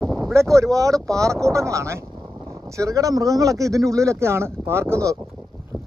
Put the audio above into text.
ഇവിടെയൊക്കെ ഒരുപാട് പാറക്കൂട്ടങ്ങളാണ്. ചെറുകിട മൃഗങ്ങളൊക്കെ ഇതിന്റെ ഉള്ളിലൊക്കെയാണ് പാർക്കുന്നത്.